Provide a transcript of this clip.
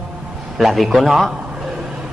là việc của nó.